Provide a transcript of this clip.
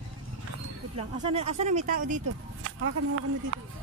Wait lang. Asa na may tao dito? Hawakan mo dito.